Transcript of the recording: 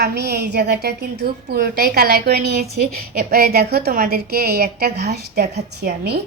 আমি এই জায়গাটা কিন্তু পুরোটাই কালার করে নিয়েছি। এবারে দেখো তোমাদেরকে এই একটা ঘাস দেখাচ্ছি আমি।